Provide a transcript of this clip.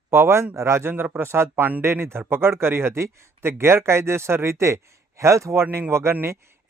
પવન રાજેન્દ્ર પ્રસાદ પાંડેની ધરપકડ કરી હતી. તે ગેરકાયદેસર રીતે હેલ્થ વોર્નિંગ વગરની.